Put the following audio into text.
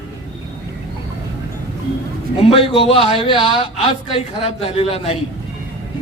Mumbai Goa highway हा आज काही खराब झालेला नाही.